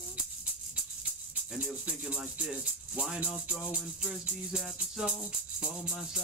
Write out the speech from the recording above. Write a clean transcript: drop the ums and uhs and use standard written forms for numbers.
And they was thinking like this: why not throwing frisbees at the soul? For my